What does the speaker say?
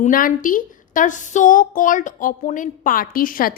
Runa aunty তার so called opponent পার্টির সাথে।